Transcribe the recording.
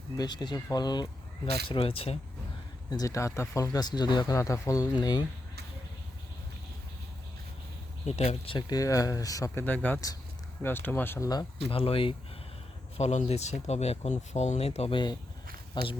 বেশ কিছু ফল গাছ রয়েছে, যেটা আতা ফল গাছ, যদিও এখন আতা ফল নেই। এটা হচ্ছে একটি সফেদা গাছ। গাছটা মাশাআল্লাহ ভালোই ফলন দিচ্ছে, তবে এখন ফল নেই, তবে আসবে।